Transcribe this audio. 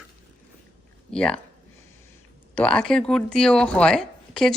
ইয়া, তো আখের গুড় দিয়েও হয়। খেজুর।